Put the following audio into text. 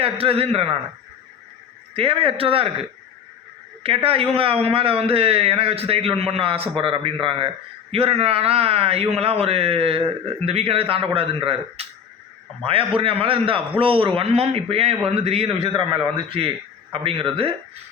தேவையற்றதுன்ற நான் தேவையற்றதாக இருக்குது. கேட்டால் இவங்க அவங்க மேலே வந்து எனக்கு வச்சு டைட்டில் வின் பண்ண ஆசைப்படுறாரு அப்படின்றாங்க. இவர் என்னன்னா இவங்கெல்லாம் ஒரு இந்த வீக்கெண்டே தாண்டக்கூடாதுன்றாரு. மாயா பூர்ணியா மேலே இருந்த அவ்வளோ ஒரு வன்மம் இப்போ ஏன் இப்போ வந்து திடீர்னு விசித்ரா மேலே வந்துச்சு அப்படிங்கிறது.